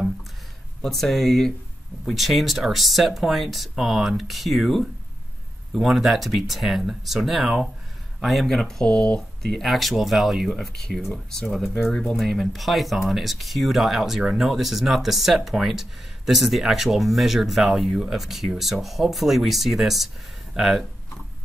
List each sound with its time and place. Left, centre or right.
0.8 s speech: centre
8.8 s speech: centre
9.4 s speech: centre
11.4 s speech: centre
11.8 s speech: centre